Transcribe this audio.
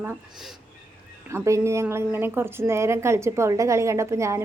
അപ്പോൾ ഇനി ഞങ്ങളിങ്ങനെ കുറച്ച് നേരം കളിച്ചപ്പോൾ അവളുടെ കളി കണ്ടപ്പോൾ ഞാനും.